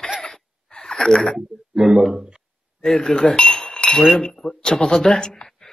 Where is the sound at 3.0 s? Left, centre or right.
Left.